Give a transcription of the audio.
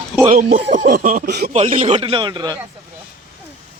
ఓ అమ్మో, పల్టీలు కొట్టినా ఉంటారా?